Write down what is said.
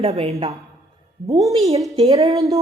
வேண்டாம். பூமியில் தேரெழுந்தூர்.